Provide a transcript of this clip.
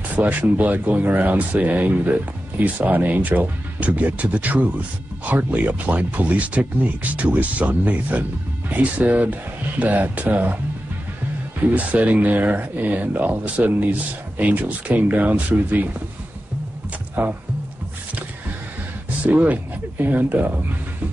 Flesh and blood going around saying that he saw an angel. To get to the truth, Hartley applied police techniques to his son Nathan. He said that he was sitting there and all of a sudden these angels came down through the ceiling and